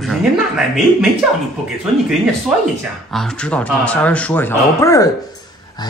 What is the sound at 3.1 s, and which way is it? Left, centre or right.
A man's voice, centre.